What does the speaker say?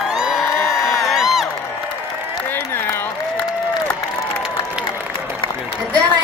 Hey now. And then I